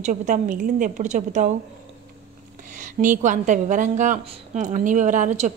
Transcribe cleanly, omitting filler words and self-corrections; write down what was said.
చెబుతావు? మిగిలింది ఎప్పుడు చెబుతావు? నీకు అంత వివరంగా అన్ని వివరాలు.